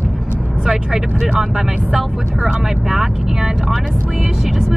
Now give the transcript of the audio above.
So I tried to put it on by myself with her on my back, and honestly, she just was